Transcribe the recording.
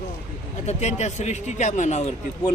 आता त्यांच्या सृष्टीच्या मनावरती कोण.